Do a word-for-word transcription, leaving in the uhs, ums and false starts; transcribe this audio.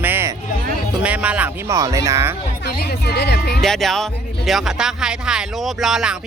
แม่ คุณแม่มาหลังพี่หมอเลยนะ เดี๋ยวเดี๋ยวเดี๋ยวค่ะถ้าใครถ่ายรูปรอหลัง